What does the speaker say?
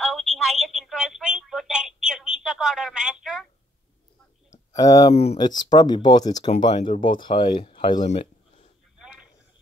The highest interest rate? Would that be your Visa card or Master? It's probably both. It's combined. They're both high limit.